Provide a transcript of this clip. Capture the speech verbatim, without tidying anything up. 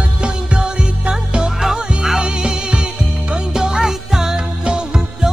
Toindori tanto poi, toindori tanto.